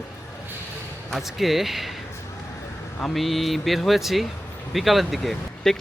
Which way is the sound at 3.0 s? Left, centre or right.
Centre.